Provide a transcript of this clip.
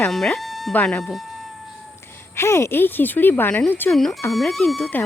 আমরা বানাবো। হ্যাঁ, এই খিচুড়ি বানানোর জন্য আমরা কিন্তু।